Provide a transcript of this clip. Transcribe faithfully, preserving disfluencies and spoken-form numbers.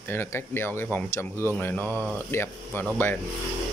Đấy là cách đeo cái vòng trầm hương này nó đẹp và nó bền.